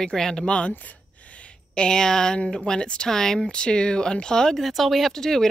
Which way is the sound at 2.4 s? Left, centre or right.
Centre.